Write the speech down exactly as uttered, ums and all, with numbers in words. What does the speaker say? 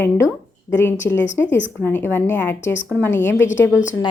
రెండు గ్రీన్ చిల్లీస్ని తీసుకున్నాను. ఇవన్నీ యాడ్ చేసుకుని మనం ఏం వెజిటేబుల్స్ ఉన్నాయి.